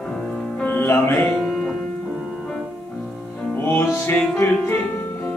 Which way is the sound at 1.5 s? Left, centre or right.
Centre.